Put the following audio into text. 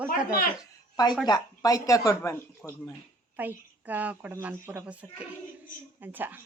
ಪೈಕ ಪೈಕ ಕೊಡ್ಬನ್ ಕೊಡ್ಮನ್. ಪೈಕ ಕೊಡಮನ್ ಪೂರ ಬಸಕ್ಕೆ ಅಂಚ.